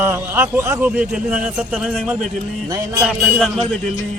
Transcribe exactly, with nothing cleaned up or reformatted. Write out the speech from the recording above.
आखो आखो भेटेल नाही सांगा, सत्तर नाही सांग मला भेटेल नाही, नाही ना. साठ नाही सांग मला भेटेल नाही.